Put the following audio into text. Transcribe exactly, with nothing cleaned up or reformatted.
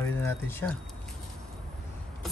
Na natin siya.